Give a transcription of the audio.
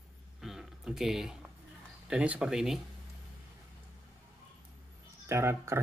Oke. Dan ini seperti ini cara.